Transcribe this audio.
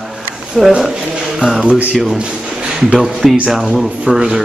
Lucio built these out a little further.